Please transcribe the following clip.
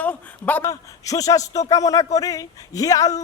বাবা সুস্বাস্থ্য কামনা করি। হি আল্লাহ।